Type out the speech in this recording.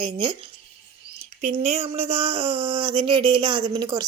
കഴിഞ്ഞ് പിന്നെ നമ്മളിതാ അതിന്റെ ഇടയിൽ ആദമിന് കുറച്ച്.